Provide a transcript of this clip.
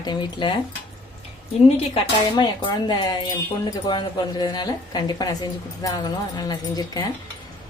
வீட்டில். இன்றைக்கி கட்டாயமாக என் பொண்ணுக்கு குழந்தை பிறந்ததுனால கண்டிப்பாக நான் செஞ்சு கொடுத்து தான் ஆகணும். அதனால் நான் செஞ்சுருக்கேன்.